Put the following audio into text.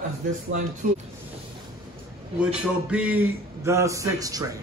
As this line 2, which will be the 6 train.